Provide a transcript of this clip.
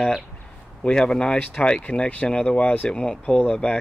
That we have a nice tight connection, otherwise it won't pull a vacuum.